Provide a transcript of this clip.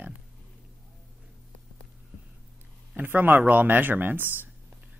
And from our raw measurements,